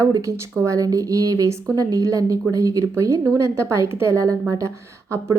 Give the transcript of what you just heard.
ఉడికించుకోవాలండి. ఈ వేసుకున్న నీళ్ళన్నీ కూడా ఎగిరిపోయి నూనె అంతా పైకి తేలాలన్నమాట. అప్పుడు.